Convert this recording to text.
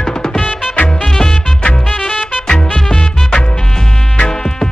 (no speech)